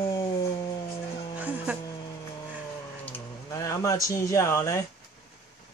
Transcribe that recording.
来，阿嬷亲一下哦，来。